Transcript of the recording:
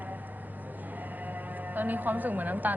ตอนนี้ความรู้สึกเหมือนน้ำตาล